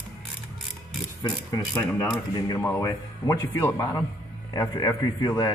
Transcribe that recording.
Just finish tightening them down if you didn't get them all the way. And once you feel it bottom, after you feel